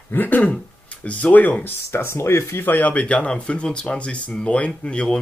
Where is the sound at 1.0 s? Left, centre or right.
Left.